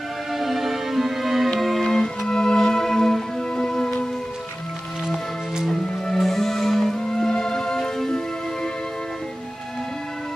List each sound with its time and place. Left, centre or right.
0.3 s music: centre
1.8 s music: centre
2.2 s music: left
5.7 s music: centre